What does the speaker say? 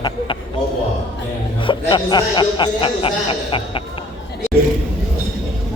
บ่บอก แม่นครับ และผู้ชายยกมือให้ผู้ชายเลย